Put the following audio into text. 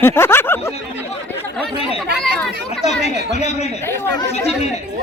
वो फ्रेंड है, अच्छा फ्रेंड है, बढ़िया फ्रेंड है, सच्ची फ्रेंड है।